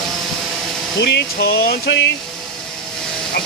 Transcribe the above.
불이 천천히.